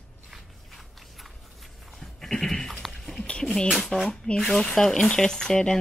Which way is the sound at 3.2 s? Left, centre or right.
Left.